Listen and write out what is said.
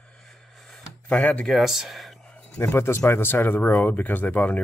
If I had to guess, they put this by the side of the road because they bought a new